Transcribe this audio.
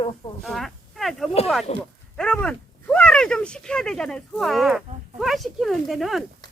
하나 더 먹어가지고. 여러분, 소화를 좀 시켜야 되잖아요. 소화. 소화시키는 데는.